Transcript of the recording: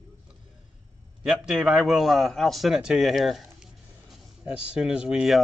Yep, Dave, I will. I'll send it to you here as soon as we.